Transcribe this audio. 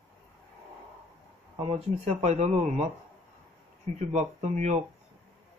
Amacım size faydalı olmak. Çünkü baktım yok.